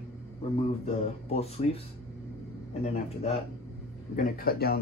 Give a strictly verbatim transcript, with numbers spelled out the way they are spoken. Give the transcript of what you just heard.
Remove the both sleeves, and then after that, we're gonna cut down.